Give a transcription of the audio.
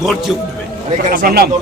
গর্জে উঠবে। আপনার নাম?